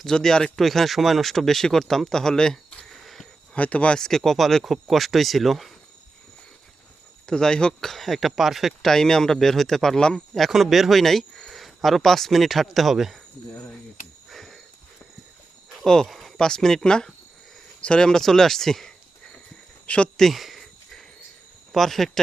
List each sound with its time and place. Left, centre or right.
0.0 s speech: centre
3.5 s speech: centre
3.9 s speech: centre
7.3 s speech: centre
14.3 s a sound: centre
15.8 s speech: centre
20.1 s a sound: centre
21.7 s speech: centre